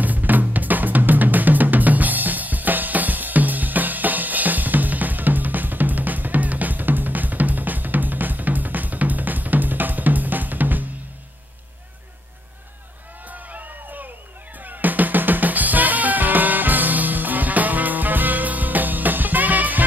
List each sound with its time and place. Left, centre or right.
0.0 s drum: right
13.3 s a sound: right
14.6 s drum kit: right